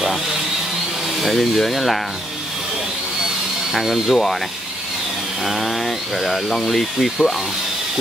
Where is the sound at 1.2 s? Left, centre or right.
Centre.